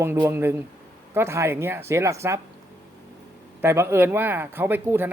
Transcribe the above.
ดวงหนึ่งก็ทายอย่างเงี้ยเสียหลักทรัพย์ แต่บังเอิญว่าเขาไปกู้ธนา